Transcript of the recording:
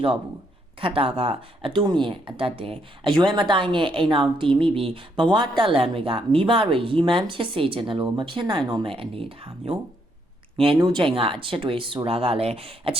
တော့ဘူး။ခက်တာကအတုမြင်အတတ်တယ်အရွယ်မတိုင်ငယ်အိမ်အောင်တီမိပြီးဘဝတက်လန်တွေကမိဘတွေရီမန်းဖြစ်စေခြင်းတလို့မဖြစ်နိုင်တော့မဲ့အနေအထားမျိုး။ငယ်နုချိန်ကအချစ်တွေဆိုတာကလည်းအ